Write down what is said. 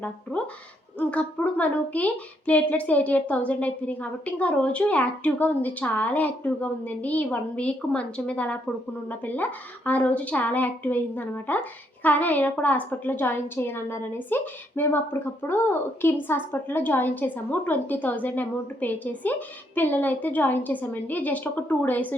Doctor. ఇంకప్పుడు మనకి platelets 88,000 అయిపోయినాయి కాబట్టి ఇంకా రోజు యాక్టివ్గా ఉంది, చాలా యాక్టివ్గా ఉందండి. ఈ 1 వీక్ మంచం మీద అలా పడుకుని ఉన్న పిల్ల ఆ రోజు చాలా యాక్టివ్ అయ్యిందనమాట. కానీ అయినా కూడా హాస్పిటల్లో జాయిన్ చేయాలన్నారనేసి మేము అప్పటికప్పుడు కిమ్స్ హాస్పిటల్లో జాయిన్ చేసాము. 20,000 అమౌంట్ పే చేసి పిల్లలు అయితే జాయిన్ చేసామండి. జస్ట్ ఒక 2 డేస్.